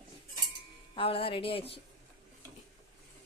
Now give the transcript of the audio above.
அவ்வளோதான், ரெடி ஆயிடுச்சு.